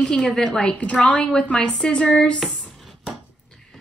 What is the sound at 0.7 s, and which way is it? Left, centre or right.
Speech, left.